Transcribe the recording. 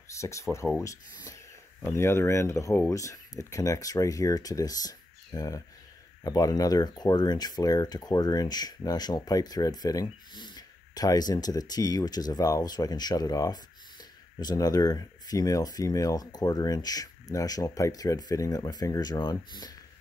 6-foot hose. On the other end of the hose, it connects right here to this. I bought another 1/4 inch flare to 1/4 inch national pipe thread fitting. Ties into the T, which is a valve, so I can shut it off. There's another female-female 1/4 inch national pipe thread fitting that my fingers are on.